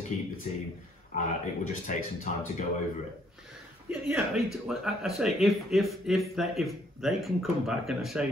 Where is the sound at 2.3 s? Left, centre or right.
Left.